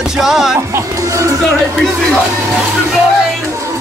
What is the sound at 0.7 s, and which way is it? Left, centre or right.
Speech, right.